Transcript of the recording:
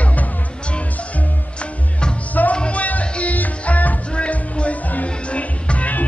Some will eat and drink with you.